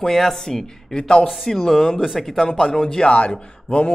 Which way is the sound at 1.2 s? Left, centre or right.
Centre.